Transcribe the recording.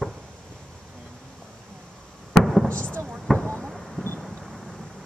Candy. Is she still working at Walmart?